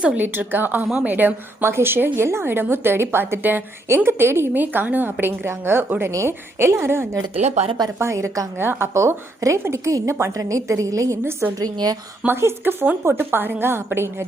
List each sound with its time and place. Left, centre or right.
0.0 s a woman's voice: centre
0.3 s a woman's voice: right
6.1 s a woman's voice: right
11.6 s a woman's voice: right
12.2 s a woman's voice: right